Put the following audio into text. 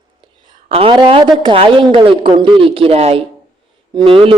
ஆறாத காயங்களை கொண்டிருக்கிறாய். மேலும்.